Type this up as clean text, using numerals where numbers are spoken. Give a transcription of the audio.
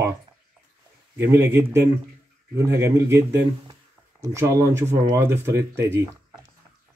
جميلة جدا، لونها جميل جدا، وان شاء الله نشوفها مع بعض في طريقة التقديم.